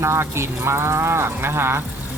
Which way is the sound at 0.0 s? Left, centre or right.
Right.